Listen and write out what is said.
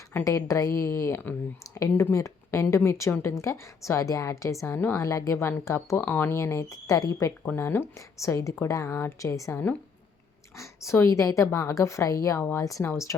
అంటే డ్రై ఎండుమిర్చి ఉంటుంది కదా, సో అది యాడ్ చేశాను. అలాగే 1 కప్పు ఆనియన్ అయితే తరిగి పెట్టుకున్నాను. సో ఇది కూడా యాడ్ చేశాను. సో ఇదైతే బాగా ఫ్రై అవ్వాల్సిన అవసరం.